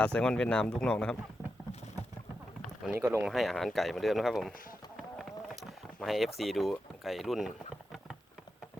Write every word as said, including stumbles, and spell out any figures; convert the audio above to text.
ไซงอนเวียดนามลูกนอกนะครับ วันนี้ก็ลงมาให้อาหารไก่เหมือนเดิมนะครับผม มาให้ FC ดูไก่รุ่น